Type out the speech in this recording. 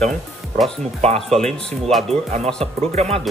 Então, próximo passo, além do simulador, a nossa programadora.